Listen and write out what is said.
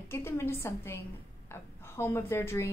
Get them into something, a home of their dreams.